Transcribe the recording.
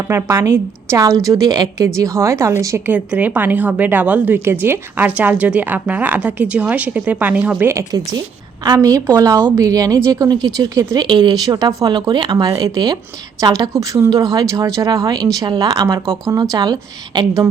আপনার পানি চাল যদি 1 কেজি হয় তাহলে সেক্ষেত্রে পানি হবে ডাবল 2 কেজি, আর চাল যদি আপনার আধা কেজি হয় সেক্ষেত্রে পানি হবে 1 কেজি। আমি পোলাও, বিরিয়ানি যে কোনো কিছুর ক্ষেত্রে এই রেশিওটা ফলো করি। আমার এতে চালটা খুব সুন্দর হয়, ঝরঝরা হয় ইনশাল্লাহ। আমার কখনো চাল একদম